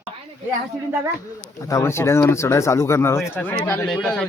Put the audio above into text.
आता आपण शिड्यांवरून चढायला चालू करणार आहोत.